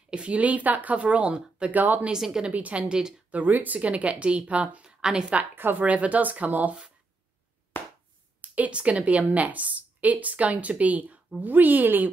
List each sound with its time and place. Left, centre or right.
0.1 s a woman's voice: right
1.7 s a woman's voice: right
2.1 s a woman's voice: centre
2.5 s a woman's voice: right
2.9 s a woman's voice: centre
3.3 s a woman's voice: right
4.8 s a sound: centre
5.8 s a woman's voice: right
7.7 s clapping: left
8.4 s a sound: right
8.7 s a woman's voice: right
11.4 s a woman's voice: right